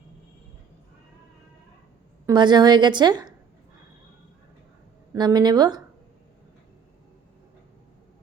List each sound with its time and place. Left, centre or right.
2.2 s a woman's voice: centre
5.1 s speech: centre